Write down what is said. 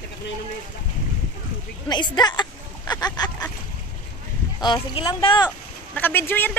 Na isda. Oh, sige lang daw. Naka-video yan.